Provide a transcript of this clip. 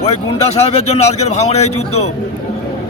ওই গুন্ডা সাহেবের জন্য আজকের ভাঙড়ে এই যুদ্ধ।